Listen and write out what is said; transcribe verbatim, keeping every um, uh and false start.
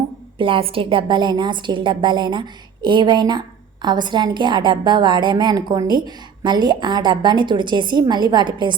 Plastic డబ్బాలైనా steel డబ్బాలైనా ఏవైనా అవసరానికి ఆ డబ్బా వాడామే అనుకోండి, మళ్ళీ ఆ డబ్బాని తుడిచేసి మళ్ళీ వాటి ప్లేస్.